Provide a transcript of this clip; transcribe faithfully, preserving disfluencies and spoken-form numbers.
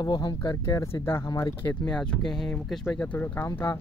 वो हम करके और सीधा हमारे खेत में आ चुके हैं। मुकेश भाई का थोड़ा काम था।